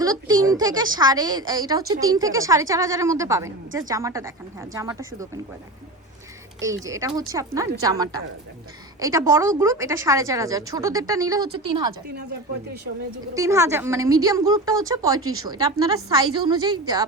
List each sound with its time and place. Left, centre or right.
0.0 s a woman's voice: centre
6.6 s a woman's voice: centre
13.3 s a woman's voice: centre
15.2 s a woman's voice: right
15.4 s a woman's voice: centre